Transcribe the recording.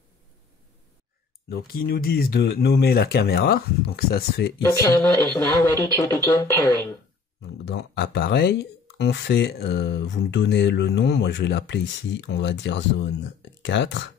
Donc ils nous disent de nommer la caméra, donc ça se fait ici. The camera is now ready to begin pairing. Donc dans appareil, on fait, vous me donnez le nom, moi je vais l'appeler ici, on va dire zone 4.